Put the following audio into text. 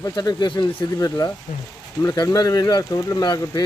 చట్టం కేసు ఉంది సిద్దిపేటలో. మన కరీంనగర్ వెళ్ళి ఆ కోర్టులో మాకు.